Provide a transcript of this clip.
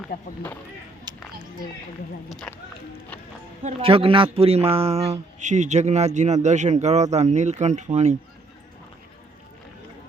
જગન્નાથપુરીમાં શ્રી જગન્નાથજીના દર્શન કરાવતા નીલકંઠ વાણી.